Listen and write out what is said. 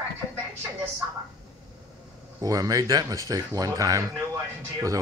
Convention this summer. Boy, I made that mistake one time with a